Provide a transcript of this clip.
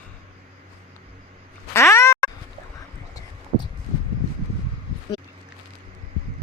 Ah!